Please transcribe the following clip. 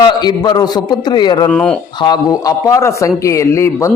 ಇಬ್ಬರು ಸುಪುತ್ರಿಯರನ್ನು ಹಾಗೂ ಅಪಾರ ಸಂಖ್ಯೆಯಲ್ಲಿ ಬಂಧು.